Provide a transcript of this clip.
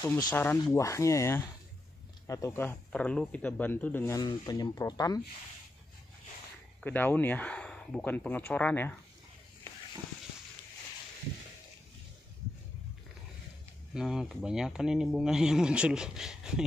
Pembesaran buahnya ya, ataukah perlu kita bantu dengan penyemprotan ke daun ya, bukan pengecoran ya. Nah, kebanyakan ini bunganya muncul.